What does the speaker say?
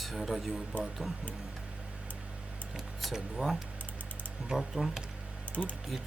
Radio button. Так, це 2 button. Тут і.